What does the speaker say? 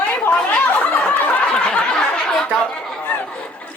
พอแล้ว เจ้า